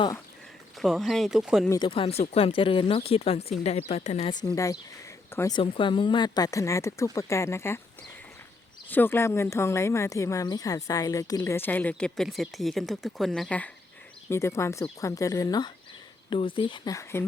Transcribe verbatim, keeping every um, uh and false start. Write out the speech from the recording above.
ขอให้ทุกคนมีแต่ความสุขความเจริญเนาะคิดหวังสิ่งใดปรารถนาสิ่งใด ขอให้สมความมุ่งมา่ปรารถนาทุก ๆ ประการนะคะ โชคลาภเงินทองไหลมาเทมาไม่ขาดสายเหลือกินเหลือใช้เหลือเก็บเป็นเศรษฐีกันทุก ๆ คนนะคะ มีแต่ความสุขความเจริญเนาะดูสินะเห็น